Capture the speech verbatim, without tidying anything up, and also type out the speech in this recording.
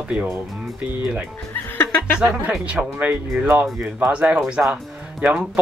W 五 B 零，生命從未如樂園，把聲好沙，飲。